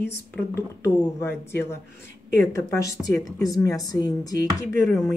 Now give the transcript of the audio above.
Из продуктового отдела. Это паштет из мяса индейки. Берем.